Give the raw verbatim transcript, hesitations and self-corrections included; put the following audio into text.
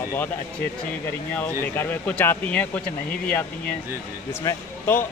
बहुत अच्छी अच्छी भी करी हैं और बेकार भी, कुछ आती हैं कुछ नहीं भी आती हैं जिसमें तो।